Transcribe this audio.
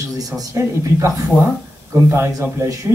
Choses essentielles. Et puis parfois, comme par exemple la chute,